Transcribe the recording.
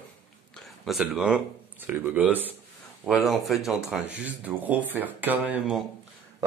Ma salle de bain, salut beau gosse. Voilà, en fait, j'ai en train juste de refaire carrément.